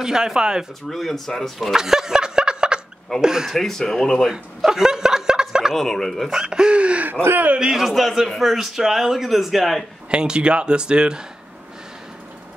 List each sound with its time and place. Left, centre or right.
0.0 s speech: centre
0.8 s speech: centre
1.7 s snicker: centre
3.2 s speech: centre
3.5 s speech: centre
4.2 s chuckle: centre
5.8 s speech: centre
6.3 s speech: centre
7.7 s speech: centre
10.1 s speech: centre